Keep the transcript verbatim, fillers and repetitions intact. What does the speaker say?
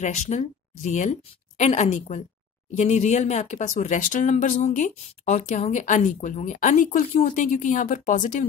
Rational, real and unequal. यानी real में आपके पास वो रैशनल नंबर्स होंगे और क्या होंगे, अनइक्वल होंगे। अनइक्वल क्यों होते हैं? क्योंकि यहाँ पर पॉजिटिव।